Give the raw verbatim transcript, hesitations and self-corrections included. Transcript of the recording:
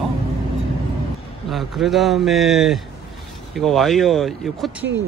아, 그 다음에 이거 와이어, 이 코팅.